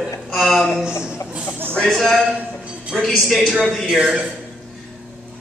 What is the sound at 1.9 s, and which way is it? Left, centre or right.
Speech, centre.